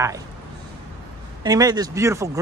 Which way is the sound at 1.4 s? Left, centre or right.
Centre.